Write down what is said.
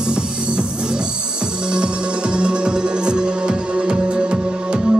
(no speech)